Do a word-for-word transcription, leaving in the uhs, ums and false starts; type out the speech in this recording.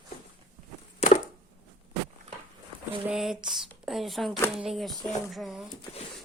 Evet. Böyle son kez de göstereyim şöyle.